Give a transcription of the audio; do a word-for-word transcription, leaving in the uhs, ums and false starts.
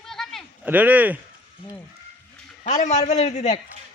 Ready. আরে marble হইতে দেখ।